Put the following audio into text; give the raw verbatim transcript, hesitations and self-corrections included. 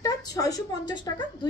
ছয়শো পঞ্চাশ টাকা। দুই।